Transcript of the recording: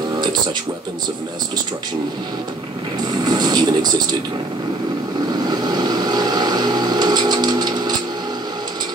That such weapons of mass destruction even existed.